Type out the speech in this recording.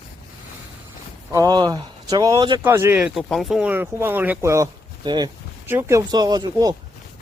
제가 어제까지 또 방송을 후방을 했고요. 네, 찍을 게 없어가지고.